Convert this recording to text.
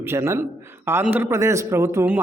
Channel. Andhra Pradesh ప్రభుత్వం.